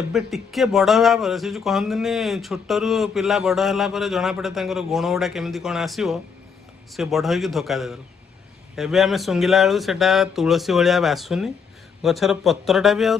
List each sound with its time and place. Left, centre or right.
0.1 s speech: centre